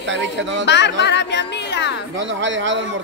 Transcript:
Bárbara, mi amiga. No nos ha dejado almorzar.